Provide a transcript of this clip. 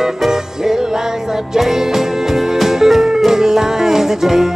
Little Liza Jane. Little Liza Jane.